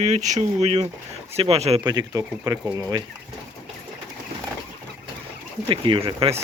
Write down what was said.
Чую. Всі бачили по тіктоку прикол новий. Ну, такий вже красивий.